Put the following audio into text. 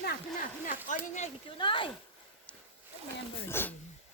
น่ะพี่น่ะพี่น่ะก้อนใหญ่ๆพี่จูน้อย แม่นบ่เลย